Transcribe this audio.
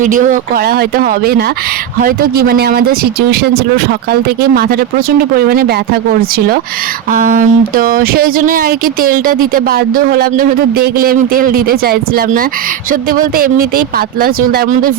Video করা হয়তো হবে না, হয়তো কি মানে আমাদের সিচুয়েশান ছিল সকাল থেকে মাথাটা প্রচণ্ড পরিমাণে ব্যথা করছিল, তো সেই জন্য আর কি তেলটা দিতে বাধ্য হলাম। তোমরা তো দেখলে আমি তেল দিতে চাইছিলাম না, সত্যি বলতে এমনিতেই পাতলা চুল, তার মধ্যে।